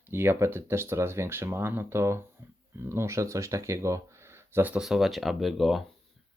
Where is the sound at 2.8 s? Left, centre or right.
Right.